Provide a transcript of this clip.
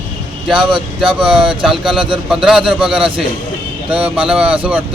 त्या त्या चालकाला जर 15,000 पगार असेल तर मला असं वाटतं.